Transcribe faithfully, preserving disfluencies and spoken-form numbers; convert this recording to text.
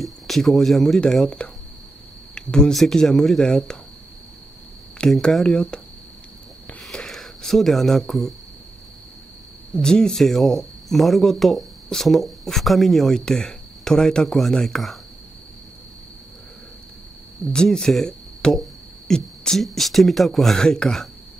記号じゃ無理だよと。分析じゃ無理だよと。限界あるよと。そうではなく、人生を丸ごとその深みにおいて捉えたくはないか。人生と一致してみたくはないか。